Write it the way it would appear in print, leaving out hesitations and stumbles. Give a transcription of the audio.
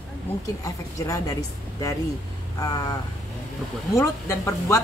Mungkin efek jera dari mulut dan perbuatan.